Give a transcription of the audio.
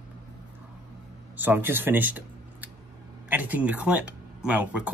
So I've just finished editing a clip, well, recording.